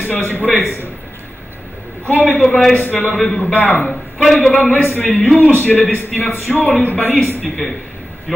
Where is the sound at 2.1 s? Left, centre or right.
Left.